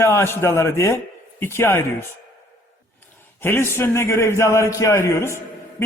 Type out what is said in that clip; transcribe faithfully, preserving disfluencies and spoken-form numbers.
Ağaç vidaları diye ikiye ayırıyoruz. Helis yönüne göre vidaları ikiye ayırıyoruz.